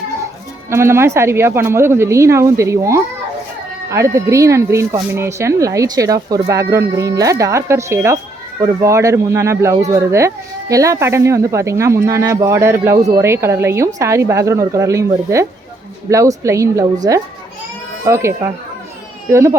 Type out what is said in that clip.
நம்ம இந்த மாதிரி சாரி வியர் பண்ணும்போது கொஞ்சம் லீனாகவும் தெரியும். அடுத்து green and green combination, light shade of ஒரு பேக்ரவுண்ட் க்ரீனில் darker shade of ஒரு பார்டர், முந்தான ப்ளவுஸ் வருது. எல்லா பேட்டர்ன்லையும் வந்து பார்த்தீங்கன்னா முந்தான, பார்டர், ப்ளவுஸ் ஒரே கலர்லையும் சாரி பேக்ரவுண்ட் ஒரு கலர்லையும் வருது. Blouse plain blouse. ஓகேப்பா. இது வந்து.